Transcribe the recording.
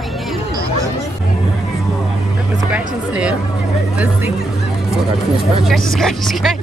Scratch and sniff. Let's see. Fuck, I can't scratch. Scratch, scratch, scratch.